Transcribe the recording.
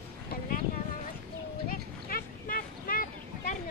Älä mama kuule, mat, mat, mat.